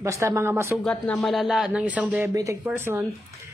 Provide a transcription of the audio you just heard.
Basta mga masugat na malala ng isang diabetic person.